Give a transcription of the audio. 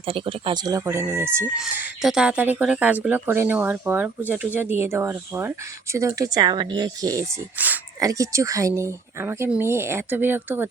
তাড়াতাড়ি করে কাজগুলো করে নিয়েছি। তো তাড়াতাড়ি করে কাজগুলো করে নেওয়ার পর, পূজা টুজা দিয়ে দেওয়ার পর শুধু একটু চা বানিয়ে খেয়েছি, আর কিচ্ছু খাইনি। আমাকে মেয়ে এত বিরক্ত।